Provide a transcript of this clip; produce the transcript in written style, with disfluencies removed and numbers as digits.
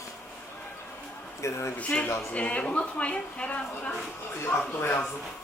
Gene herhangi bir şey lazım oldu mu? Unutmayın her an duran. Aklıma yazdım.